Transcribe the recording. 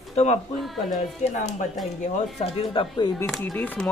तो हम आपको इन कलर्स के नाम बताएंगे और साथ ही साथ आपको ABCD।